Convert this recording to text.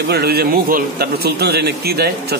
এরপরে ওই যে মুঘল, তারপর সুলতান কি দেয়?